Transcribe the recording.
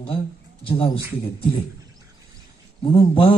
Жылабыз деген тилек. Мунун.